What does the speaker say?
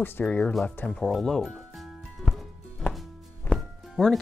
Posterior left temporal lobe. Wernicke.